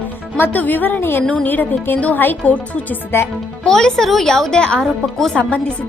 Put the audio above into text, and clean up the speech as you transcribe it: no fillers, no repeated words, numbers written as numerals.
ಮತ್ತು ವಿವರಣೆಯನ್ನು ನೀಡಬೇಕೆಂದು ಹೈಕೋರ್ಟ್ ಸೂಚಿಸಿದೆ. ಪೊಲೀಸರು ಯಾವುದೇ ಆರೋಪಕ್ಕೂ ಸಂಬಂಧಿಸಿದ.